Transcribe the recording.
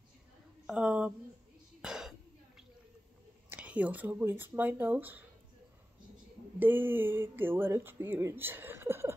He also rinsed my nose. Dang, what experience.